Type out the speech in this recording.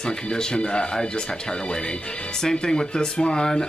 Condition that I just got tired of waiting. Same thing with this one.